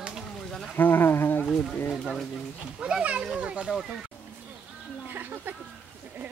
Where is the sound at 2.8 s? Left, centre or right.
Centre.